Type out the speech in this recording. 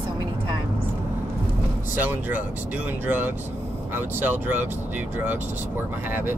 So many times. Selling drugs, doing drugs. I would sell drugs to do drugs to support my habit.